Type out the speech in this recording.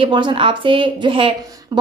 ये पर्सन आपसे जो है।